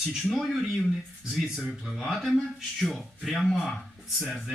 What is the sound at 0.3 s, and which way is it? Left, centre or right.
Speech, centre.